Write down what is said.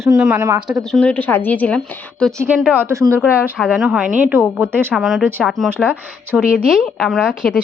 সুন্দর, মানে মাছটা যত সুন্দর একটু সাজিয়েছিলাম, তো চিকেনটা অত সুন্দর করে আর সাজানো হয়নি। একটু ওপর থেকে সামান্য একটু চাট মশলা ছড়িয়ে দিয়েই আমরা খেতে।